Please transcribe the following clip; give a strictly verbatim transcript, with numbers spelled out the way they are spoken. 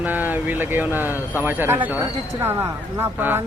వీళ్ళకి ఏమైనా సమాచారం ఇచ్చినావా? కలెక్టర్కి ఇచ్చినా నా పొలాన్ని.